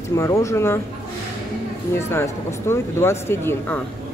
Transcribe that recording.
Мороженое. Не знаю, сколько стоит. 21. А,